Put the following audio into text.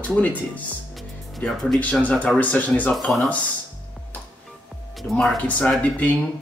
Opportunities. There are predictions that a recession is upon us. The markets are dipping.